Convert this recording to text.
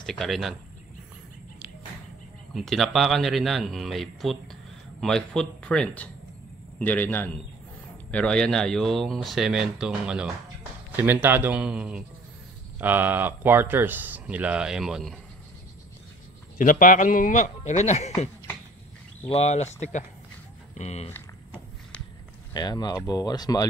Ka Renan. Yung tinapakan ni Renan, may footprint ni Renan. Pero ayan na yung sementong ano, sementadong quarters nila Emon. Tinapakan mo ma, Renan. Walastik ka. Ayan mga kabokals,